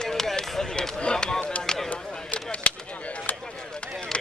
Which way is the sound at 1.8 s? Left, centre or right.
Left.